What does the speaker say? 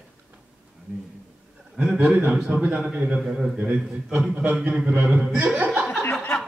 अनि होइन, धेरै हामी सबैजनाको एकअर्काको धेरै तन्किने कुराहरू।